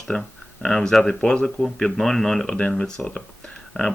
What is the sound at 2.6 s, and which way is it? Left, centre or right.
Speech, left.